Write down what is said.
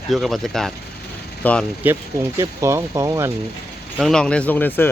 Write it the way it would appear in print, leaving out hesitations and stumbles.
อยู่กับบรรยากาศ ตอนเก็บกงเก็บของของอัน น้องๆแดนซงแดนเซอร์